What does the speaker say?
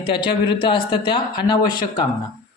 त्याच्या विरुद्ध असतात त्या अनावश्यक कामना.